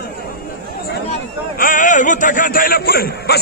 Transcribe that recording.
Ha, bu takani taylab qo'y.